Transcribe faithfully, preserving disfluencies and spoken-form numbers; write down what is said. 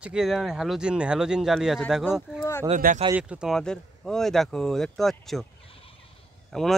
কি halogen halogen জ্বালিয়ে আছে দেখো, তোমাদের দেখাই একটু তোমাদের। ওই দেখো, দেখতে পাচ্ছ? এমন।